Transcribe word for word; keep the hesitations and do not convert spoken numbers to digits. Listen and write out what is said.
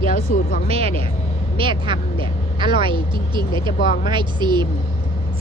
เดี๋ยวสูตรของแม่เนี่ย แม่ทำเนี่ย อร่อยจริง ๆ เดี๋ยวจะบองมาให้ซีม